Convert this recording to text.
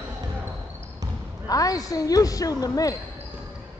I ain't seen you shoot in a minute.